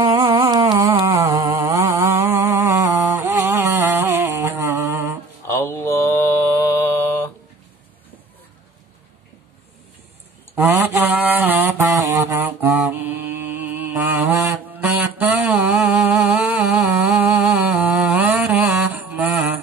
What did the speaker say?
إليها. Allah. وجعل بينكم مودة ورحمة.